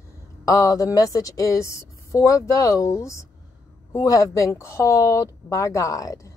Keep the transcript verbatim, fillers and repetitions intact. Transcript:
Uh, the message is for those who have been called by God.